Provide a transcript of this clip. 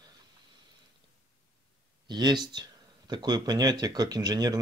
Есть такое понятие, как инженерное.